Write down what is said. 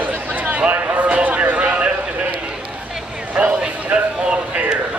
Reinhardt Lawn Care, Brown Excavating, Quality Cut Lawn Care.